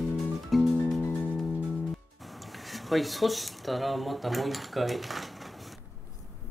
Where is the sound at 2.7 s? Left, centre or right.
Centre.